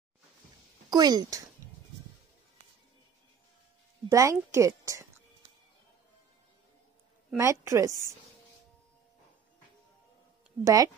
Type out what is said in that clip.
Quilt, blanket, mattress, bed.